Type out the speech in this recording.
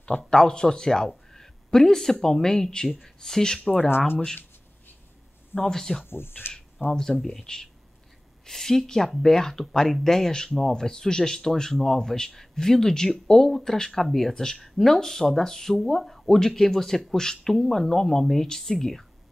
Total social. Principalmente se explorarmos novos circuitos, novos ambientes. Fique aberto para ideias novas, sugestões novas, vindo de outras cabeças, não só da sua ou de quem você costuma normalmente seguir.